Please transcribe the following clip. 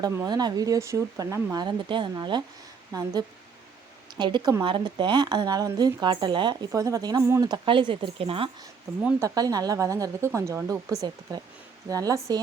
போது நான் video shoot பண்ண மறந்துட்டேன். அதனால் நான் வந்து எடுக்க மறந்துட்டேன். அதனால் வந்து காட்டலை. இப்போ வந்து பார்த்திங்கன்னா 3 தக்காளி சேர்த்துருக்கேன் நான். இந்த 3 தக்காளி நல்லா வதங்கிறதுக்கு கொஞ்சோண்டு உப்பு சேர்த்துக்கிறேன். இது நல்லா சேர்ந்து.